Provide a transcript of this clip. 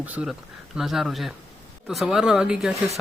ખૂબસૂરત નજારો છે. તો સવારના વાગી ગયા છે.